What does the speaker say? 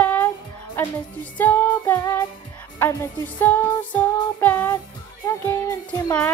I missed you so bad. I missed you so, so bad. You came into my